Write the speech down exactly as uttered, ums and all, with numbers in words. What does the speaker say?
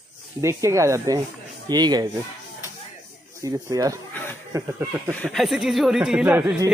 देख के क्या जाते हैं, यही गए थे सीरियसली यार। ऐसी चीज भी होनी चाहिए ना।